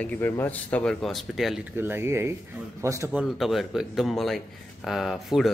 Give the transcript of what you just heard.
Thank you very much तपाईँहरूको हस्पिट्यालिटीको लागि है। First of all तपाईँहरूको एकदम मलाई फुडहरू।